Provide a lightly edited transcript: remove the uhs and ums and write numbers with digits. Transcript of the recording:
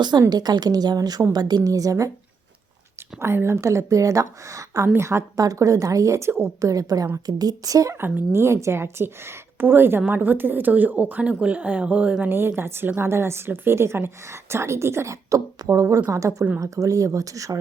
Sunday কালকে নিয়ে যাবে, মানে সোমবার দিন নিয়ে যাবে। আমি বললাম তাহলে পেড়ে দাও। আমি হাত পার করে দাঁড়িয়ে আছি, ও পেড়ে পেড়ে আমাকে দিচ্ছে, আমি নিয়ে এক জায়গায় রাখছি। পুরো এই যা মাঠ ভর্তি দেখেছো, ওই যে ওখানে মানে গাছ ছিল, গাঁদা গাছ ছিল, ফের এখানে চারিদিকে আর এত বড় বড় গাঁদা ফুল। মাকে বলি এবছর।